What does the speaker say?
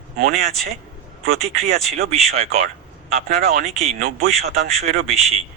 মনে আছে? প্রতিক্রিয়া ছিল বিস্ময়কর। আপনারা অনেকেই 90% এরও বেশি।